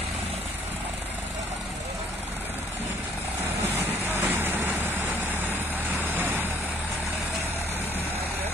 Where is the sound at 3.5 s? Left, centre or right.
Right.